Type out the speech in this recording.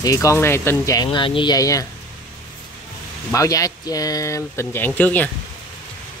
Thì con này tình trạng như vậy nha. Báo giá tình trạng trước nha.